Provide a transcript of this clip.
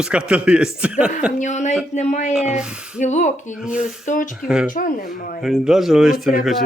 Пускати листя. Да, в нього навіть немає гілок, ні листочків, нічого немає. Він навіть листя не хоче.